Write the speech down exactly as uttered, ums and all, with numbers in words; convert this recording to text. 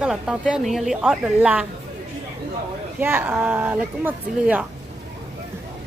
Là tao thế này li order là thế à là cũng mất gì rồi.